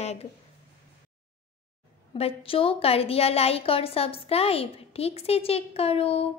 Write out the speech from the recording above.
बच्चों कर दिया लाइक और सब्सक्राइब, ठीक से चेक करो।